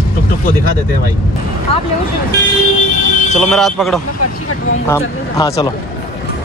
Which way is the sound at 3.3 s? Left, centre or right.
Centre.